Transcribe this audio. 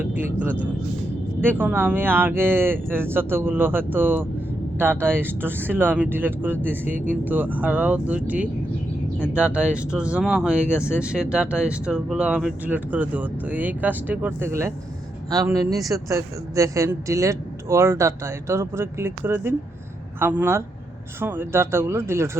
Click করে দেবেন। দেখুন, আমি আগে যতগুলো হয়তো ডাটা স্টোর ছিল আমি ডিলিট করে দিয়েছি, কিন্তু আরও দুইটি ডাটা স্টোর জমা হয়ে গেছে, সে ডাটা স্টোরগুলো আমি ডিলিট করে দেবো। তো এই কাজটি করতে গেলে আপনি নিচে দেখেন delete all data, এটার উপরে ক্লিক করে দিন, আপনার ডাটাগুলো ডিলিট হয়ে।